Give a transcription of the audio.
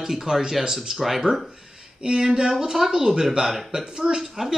Lucky Cars Yeah subscriber, and we'll talk a little bit about it. But first, I've got